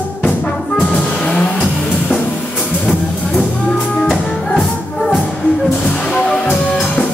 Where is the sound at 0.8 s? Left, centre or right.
Left.